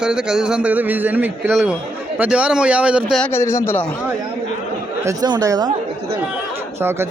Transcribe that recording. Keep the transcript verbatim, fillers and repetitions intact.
అయితే కదిరి సంత కదా విజిట్ చేయండి. మీకు పిల్లలకు ప్రతి వారం ఓ యాభై దొరుకుతాయా కదిరి సంతలో? ఖచ్చితంగా ఉంటాయి కదా. సో.